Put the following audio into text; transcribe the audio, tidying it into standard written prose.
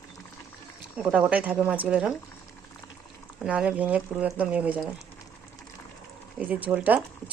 গোটা গোটাই থাকবে মাছগুলো এরকম, নাহলে ভেঙে পুরো একদম ইয়ে হয়ে যাবে। এই যে ঝোলটা।